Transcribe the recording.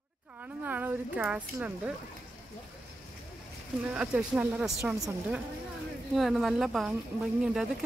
കാണുന്നതാണ് ഒരു കാസിലുണ്ട്. പിന്നെ അത്യാവശ്യം നല്ല റെസ്റ്റോറൻറ്റ്സ് ഉണ്ട്. ഇങ്ങനെ നല്ല ഭംഗിയുണ്ട്. അതൊക്കെ.